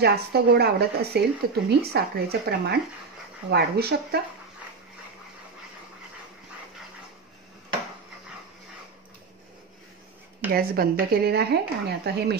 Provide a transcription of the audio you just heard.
जास्त गोड आवडत असेल तर तुम्ही साखरेचं प्रमाण वाढवू शकता. गॅस बंद केलेला आहे आणि आता हे मिश्रण.